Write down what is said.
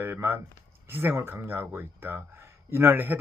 희생을 강요하고 있다. 이날.